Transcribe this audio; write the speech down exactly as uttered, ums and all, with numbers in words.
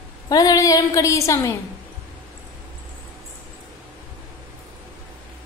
ಒಳ್ಳೇದು ಒಳ್ಳೇದು ಎರಮ್ ಕಡಿಗೆ ಸ್ವಾಮಿ.